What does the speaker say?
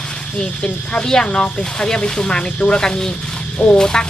นี่เป็นผ้าเบี้ยงเนาะเป็นผ้าเบี้ยงไปซูมาเมตู้แล้วก็มีโอตัก